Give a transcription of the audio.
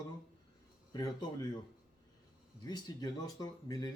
Приготовлюю 290 мл.